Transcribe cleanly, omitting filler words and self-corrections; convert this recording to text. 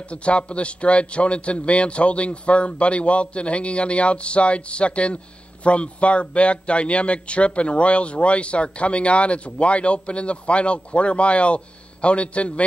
At the top of the stretch, Honington Vance holding firm. Buddy Walton hanging on the outside second. From far back, Dynamic Trip and Royals Royce are coming on. It's wide open in the final quarter mile. Honington Vance.